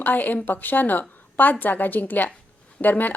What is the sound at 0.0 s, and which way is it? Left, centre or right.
A woman's voice, left.